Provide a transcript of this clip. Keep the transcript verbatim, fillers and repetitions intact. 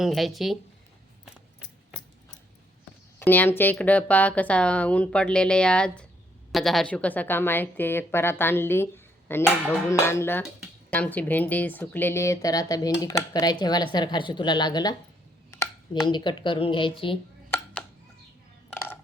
घ्यायची. आणि आमच्या इकडं पा कसा ऊन पडलेलं आहे आज. माझा हर्षू कसा काम आहे ते एक परात आणली आणि एक बघून आणलं. आमची भेंडी सुकलेली आहे, तर आता भेंडी कट करायची. मला सर हर्षू तुला लागलं. भेंडी कट करून घ्यायची.